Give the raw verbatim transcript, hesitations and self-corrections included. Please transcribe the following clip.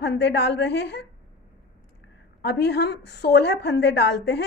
फंदे डाल रहे हैं। अभी हम सोलह फंदे डालते हैं।